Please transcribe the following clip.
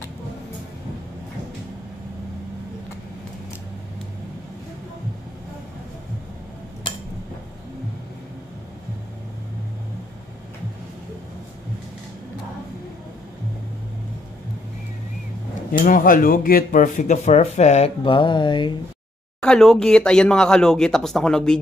Yan mga kalugit, perfect na perfect. Bye. Kalugit, ayan mga kalugit, tapos na ako nag-video.